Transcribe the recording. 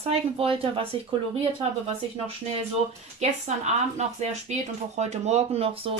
Zeigen wollte, was ich koloriert habe, was ich noch schnell so gestern Abend noch sehr spät und auch heute Morgen noch so.